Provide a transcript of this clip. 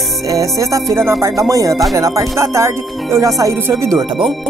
Sexta-feira na parte da manhã, tá, galera? Na parte da tarde eu já saí do servidor, tá bom?